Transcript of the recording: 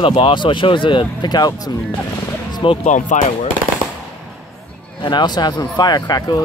The ball, so I chose to pick out some smoke bomb fireworks. And I also have some firecrackers.